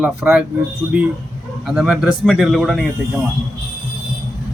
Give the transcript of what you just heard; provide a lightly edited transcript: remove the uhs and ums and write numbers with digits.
Frock, சுடி, அந்த மாதிரி dress material கூட நீங்கள் தைக்கலாம்.